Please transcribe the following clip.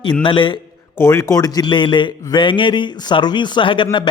ഇന്നലെ കോഴിക്കോട് ജില്ലയിലെ വേങ്ങേരി സർവീസ് സഹകരണ.